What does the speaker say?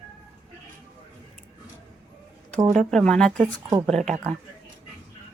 थोड्या प्रमाणातच खोबरं टाका.